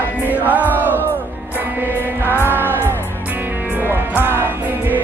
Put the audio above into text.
มีเรา จะมีนาย ร่วมทางไม่มี